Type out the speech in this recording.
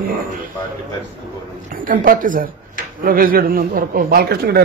Party పరిస్థితి కూడా? ఇంకేం పార్టీ సార్, లోకేష్ గారు ఉన్నంత వరకు బాలకృష్ణ గారు.